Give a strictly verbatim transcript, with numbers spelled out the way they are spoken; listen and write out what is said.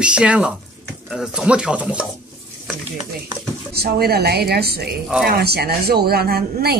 鲜了，呃，怎么调怎么好。对对对，稍微的来一点水，这样显得肉让它嫩。